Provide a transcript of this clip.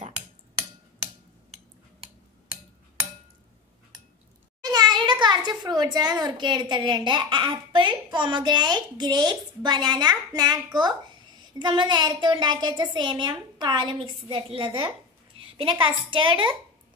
ഞാനിവിടെ കുറച്ച് ഫ്രൂട്ട്സുകൾ നുറുക്കി എടുത്തിട്ടുണ്ട്. Apple, pomegranate, grapes, banana, mango. ഇത് നമ്മൾ നേരത്തെ ഉണ്ടാക്കി വെച്ച സേമിയം പാല് മിക്സ് ചെയ്തിട്ടുള്ളത്. പിന്നെ കസ്റ്റേർഡ്.